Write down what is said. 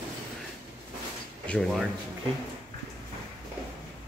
Juninho aqui.